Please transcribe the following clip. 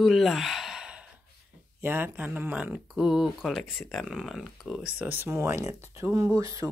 Itulah ya tanamanku, koleksi tanamanku. So semuanya tumbuh.